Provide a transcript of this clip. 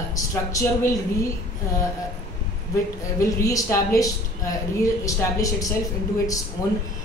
Structure will re-establish itself into its own.